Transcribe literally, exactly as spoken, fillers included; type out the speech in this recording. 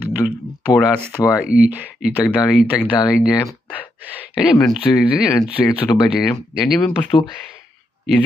Polactwa i, i tak dalej, i tak dalej, nie? Ja nie wiem, czy, nie wiem, czy, co to będzie, nie? Ja nie wiem po prostu.